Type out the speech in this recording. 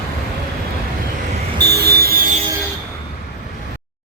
(no speech)